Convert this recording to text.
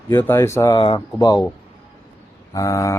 Dito tayo sa Cubao.